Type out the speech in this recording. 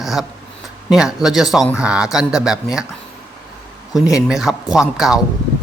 ครับ เนี่ยเราจะส่องหากันแต่แบบเนี้ย คุณเห็นไหมครับ ความเก่า